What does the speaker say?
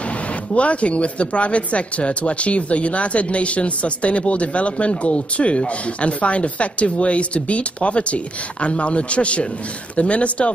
Working with the private sector to achieve the United Nations Sustainable Development Goal 2 and find effective ways to beat poverty and malnutrition, the Minister of